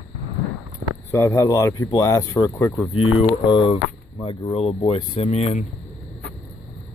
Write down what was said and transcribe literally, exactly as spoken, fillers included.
So I've had a lot of people ask for a quick review of my Gorilla Boy Simeon.